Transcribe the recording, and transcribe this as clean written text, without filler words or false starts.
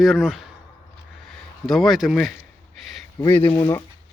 Вірно. Давайте ми вийдемо на.